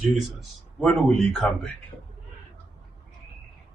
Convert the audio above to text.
Jesus, when will he come back?